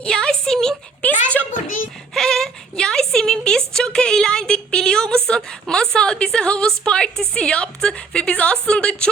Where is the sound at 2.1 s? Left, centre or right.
Centre.